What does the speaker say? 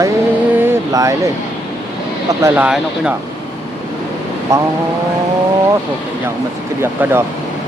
ต็มหลายเลย บักหลายๆ เนาะพี่น้อง ป๊าดโธ่ อิหยังมันสิกระเดียกกระดอ